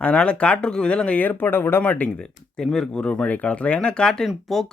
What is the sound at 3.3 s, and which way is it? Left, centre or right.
Speech, left.